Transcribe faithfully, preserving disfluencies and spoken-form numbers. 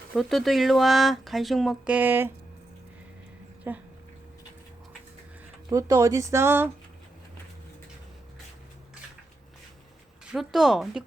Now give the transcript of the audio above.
로또도 일로 와. 간식 먹게. 자, 로또 어딨어? 로또, 네.